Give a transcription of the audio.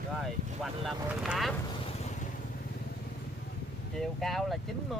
Rồi, hoành là 18. Chiều cao là 90.